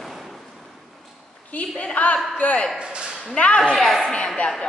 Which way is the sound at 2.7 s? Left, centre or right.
Right.